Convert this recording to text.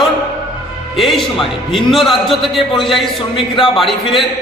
এই সময় ভিন্ন রাজ্য থেকে পরিযায়ী শ্রমিকরা বাড়ি ফিরে।